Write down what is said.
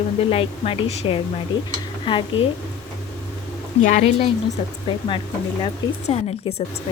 ಒಂದು ಲೈಕ್ ಮಾಡಿ, ಶೇರ್ ಮಾಡಿ. ಹಾಗೆ ಯಾರೆಲ್ಲ ಇನ್ನೂ ಸಬ್ಸ್ಕ್ರೈಬ್ ಮಾಡ್ಕೊಂಡಿಲ್ಲ, ಪ್ಲೀಸ್ ಚಾನಲ್ಗೆ ಸಬ್ಸ್ಕ್ರೈಬ್.